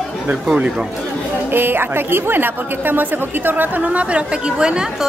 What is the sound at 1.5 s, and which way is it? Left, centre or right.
A woman's voice, right.